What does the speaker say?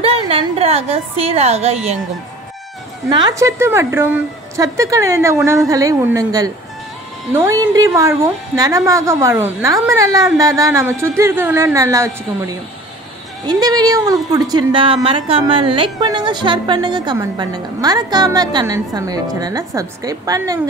உடல் நன்றாக சீராக இயங்கும். நார்ச்சத்து மற்றும் சத்துக்கள் நிறைந்த உணவுகளை உண்ணுங்கள். நோயின்றி வாழ்வோம், நலமாக வாழ்வோம். நாம் நல்லா இருந்தால் தான் நம்ம சுற்றி இருக்கிறவங்களும் நல்லா வச்சுக்க முடியும். இந்த வீடியோ உங்களுக்கு பிடிச்சிருந்தா மறக்காமல் லைக் பண்ணுங்கள், ஷேர் பண்ணுங்கள், கமெண்ட் பண்ணுங்கள். மறக்காமல் கண்ணன் சமையல் சேனலை சப்ஸ்கிரைப் பண்ணுங்கள்.